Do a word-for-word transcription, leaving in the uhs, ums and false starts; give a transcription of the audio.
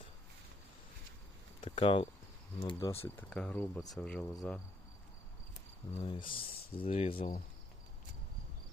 Така, ну, досить така груба, це вже лоза. Ну і зрізав.